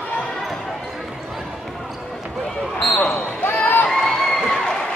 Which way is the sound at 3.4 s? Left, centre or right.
Left.